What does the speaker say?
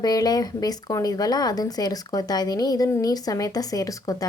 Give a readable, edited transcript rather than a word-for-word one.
ಬೇಳೆ ಬೇಯಿಸ್ಕೊಂಡಿದ್ವಲ್ಲ, ಅದನ್ನು ಸೇರಿಸ್ಕೊತಾ ಇದ್ದೀನಿ. ಇದನ್ನು ನೀರು ಸಮೇತ ಸೇರಿಸ್ಕೊತಾ.